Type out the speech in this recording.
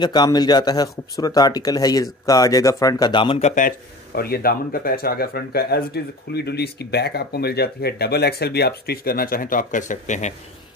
का काम मिल जाता है। खूबसूरत आर्टिकल है ये। इसका आ जाएगा फ्रंट का दामन का पैच और ये दामन का पैच आ गया फ्रंट का। As it is खुली डुली इसकी बैक आपको मिल जाती है। डबल एक्सएल भी आप स्टिच करना चाहें तो आप कर सकते हैं।